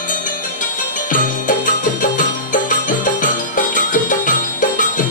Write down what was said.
(no speech)